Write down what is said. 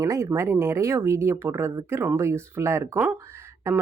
இது மாதிரி நிறைய வீடியோ போடுறதுக்கு ரொம்ப யூஸ்ஃபுல்லாக இருக்கும். நம்ம.